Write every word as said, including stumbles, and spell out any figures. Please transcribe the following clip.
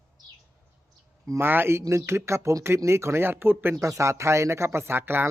มาอีกหนึ่งคลิปครับผมคลิปนี้ขออนุญาตพูดเป็นภาษาไทยนะครับ ภาษากลาง.